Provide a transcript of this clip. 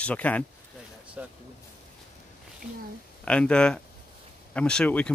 As I can. And we'll see what we can.